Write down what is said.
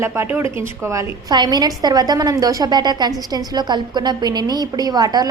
పాటు ఉడికించుకోవాలి. 5 మినిట్స్ తర్వాత మనం దోశ బ్యాటర్ కన్సిస్టెన్సీలో కలుపుకున్న పిండిని ఇప్పుడు ఈ వాటర్లో